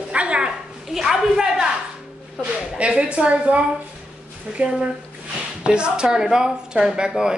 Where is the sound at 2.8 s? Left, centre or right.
Right.